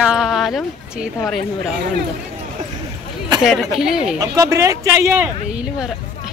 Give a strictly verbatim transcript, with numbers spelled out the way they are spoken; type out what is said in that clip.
ആരും ചീത്ത പറയുന്ന ഒരാളുണ്ട്. തിരക്കിലേ ബ്രേക്ക് ചായേ. വെയില് വേറെ.